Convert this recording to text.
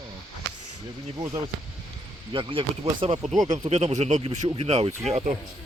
Jakby nie było nawet, jakby to była sama podłoga, no to wiadomo, że nogi by się uginały, czy nie? A to.